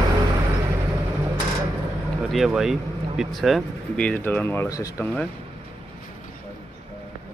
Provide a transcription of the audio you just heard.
और ये भाई पीछे बीज डलन वाला सिस्टम है।